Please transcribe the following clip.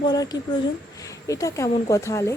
বলার কি প্রয়োজন? এটা কেমন কথা আলেক?